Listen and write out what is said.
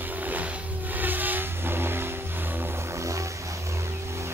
(no speech)